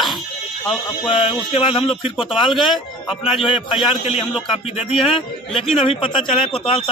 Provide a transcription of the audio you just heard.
और उसके बाद हम लोग फिर कोतवाल गए, अपना जो है FIR के लिए हम लोग कॉपी दे दिए हैं, लेकिन अभी पता चला है कोतवाल।